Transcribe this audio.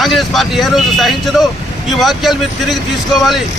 Congress party ఏ రోజు సహించదు. ఈ వాక్యాలు మీరు తిరిగి తీసుకోవాలి.